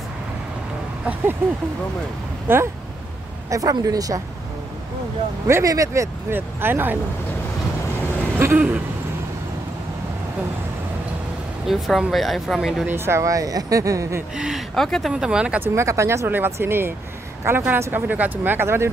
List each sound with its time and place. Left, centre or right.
1.4 s speech: right
3.4 s speech: right
5.5 s speech: right
6.3 s speech: right
8.4 s speech: right
11.6 s speech: centre
12.8 s speech: right
13.2 s speech: right
14.3 s speech: centre
14.8 s speech: centre
15.1 s speech: centre
15.6 s speech: right
16.3 s speech: right